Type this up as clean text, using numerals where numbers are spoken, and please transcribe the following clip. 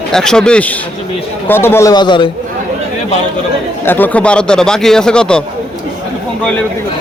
120। কত বলে বাজারে? 1 লক্ষ 12-13। বাকি আছে কত?